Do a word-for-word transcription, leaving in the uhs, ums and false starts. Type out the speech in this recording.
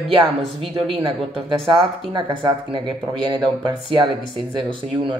Abbiamo Svitolina contro Kasatkina, Kasatkina che proviene da un parziale di sei zero sei uno.